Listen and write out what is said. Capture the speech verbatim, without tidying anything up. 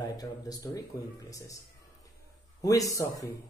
Writer of the story Going Places. Who is Sophie?